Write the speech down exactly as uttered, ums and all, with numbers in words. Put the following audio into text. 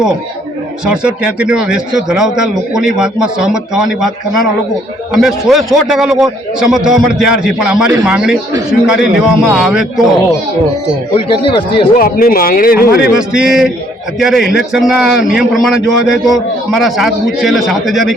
સડસઠ તેત્રીસનો રેશિયો ધરાવતા લોકોની વાતમાં સહમત થવાની વાત કરનારા લોકો, અમે સો સો ટકા લોકો સહમત થવા માટે તૈયાર છીએ, પણ અમારી માંગણી સ્વીકારી લેવામાં આવે તો. કુલ કેટલી વસ્તી હશે? શું આપની માંગણી શું અમારી છે? વસ્તી અત્યારે ઇલેક્શનના નિયમ પ્રમાણે જોવા જાય તો અમારા સાત બૂથ છે, એટલે સાત હજારની.